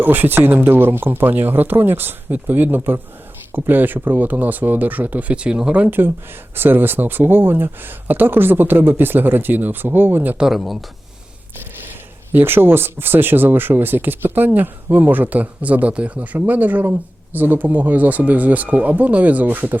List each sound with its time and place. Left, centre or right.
0.0 s speech: right
6.6 s speech: right
10.4 s speech: centre
12.3 s speech: right